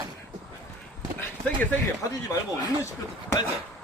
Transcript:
세게 세게 봐주지 말고 있는 식대로 다 해서.